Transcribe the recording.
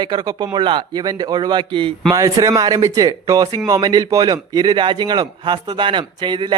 ടേക്കർക്കൊപ്പമുള്ള event ഒഴിവാക്കി. മത്സരം ആരംഭിച്ച് ടോസിംഗ് മൊമെന്റിൽ പോലും ഇരു രാജ്യങ്ങളും ഹസ്തദാനം ചെയ്തില്ല.